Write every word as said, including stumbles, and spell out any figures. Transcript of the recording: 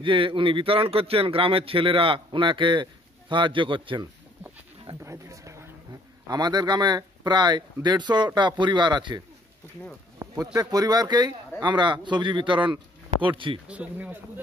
যে উনি বিতরণ করছেন, গ্রামের ছেলেরা ওনাকে সাহায্য করছেন। আমাদের গ্রামে প্রায় দেড়শোটা পরিবার আছে, প্রত্যেক পরিবারকেই আমরা সবজি বিতরণ করছি।